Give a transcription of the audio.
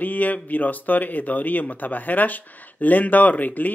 ویراستار اداری متبحرش لیندا ریگلی.